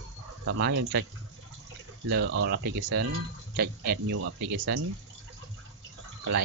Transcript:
តមកយើងចុចលើ all application ចុច add new application។